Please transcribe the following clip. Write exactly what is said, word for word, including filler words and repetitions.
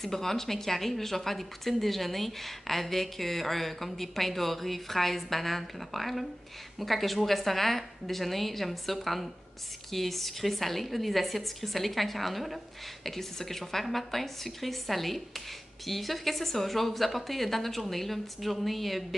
Brunch, mais qui arrive, là, je vais faire des poutines déjeuner avec euh, un- comme des pains dorés, fraises, bananes, plein d'affaires, là. Moi, quand que je vais au restaurant déjeuner, j'aime ça prendre ce qui est sucré-salé, là, les assiettes sucré-salé quand il y en a, là. Fait que là, c'est ça que je vais faire matin, sucré-salé. Puis ça fait que c'est ça, je vais vous apporter dans notre journée, là, une petite journée euh,.